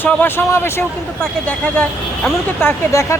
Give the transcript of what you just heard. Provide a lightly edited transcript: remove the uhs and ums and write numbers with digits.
সভা সমাবেশেও কিন্তু তাকে দেখা যায়, এমনকি তাকে দেখা।